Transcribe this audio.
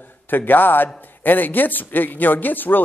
to God. And it gets really